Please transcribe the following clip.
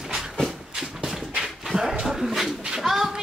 Oh.